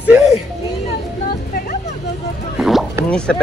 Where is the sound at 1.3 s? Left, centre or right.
Left.